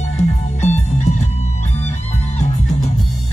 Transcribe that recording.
(no speech)